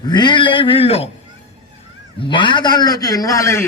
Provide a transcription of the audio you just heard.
వీళ్ళు మా దానిలోకి ఇన్వాల్వ్ అయ్యి.